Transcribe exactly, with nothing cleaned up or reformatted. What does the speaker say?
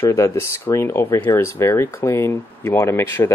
Sure that the screen over here is very clean. You want to make sure that